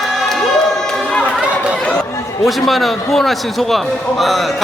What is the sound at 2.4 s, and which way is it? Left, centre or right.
A man's voice, centre.